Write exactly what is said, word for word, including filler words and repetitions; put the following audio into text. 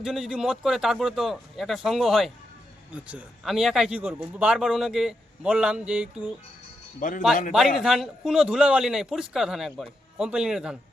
জন্য যদি মত করে তারপরে তো একটা সঙ্গ হয়। আচ্ছা। আমি একাই কি করব? বারবার ওনাকে বললাম যে একটু বা- বাড়ির ধান এটা? বাড়ির ধান, কোনো ধুলাবালি নাই, পরিষ্কার ধান, একবারে কোম্পানির ধান।